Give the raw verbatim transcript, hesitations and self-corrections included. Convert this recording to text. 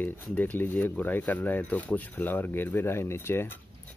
देख लीजिए गुड़ाई कर रहा है तो कुछ फ्लावर गिर भी रहा है नीचे।